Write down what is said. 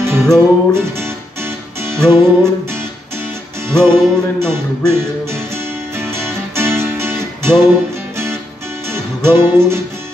Rolling, rolling, rolling on the river. Rolling, rolling.